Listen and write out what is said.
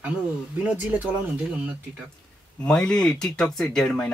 हाम्रो विनोदजीले चलाउनुहुन्थ्यो कि हुन्न टिकटक? मैले टिकटक चाहिँ 1.5 महिना।